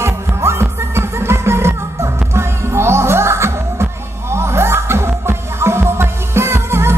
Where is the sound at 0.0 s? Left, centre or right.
Right.